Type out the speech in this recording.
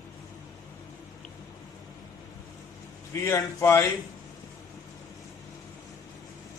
3 and 5.